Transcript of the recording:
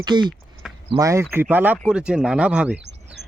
অনেকেই মায়ের কৃপা লাভ করেছে নানাভাবে।